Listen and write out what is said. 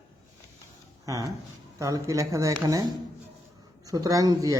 হ্যাঁ, তাহলে কি লেখা যায় এখানে? সুতরাং জি।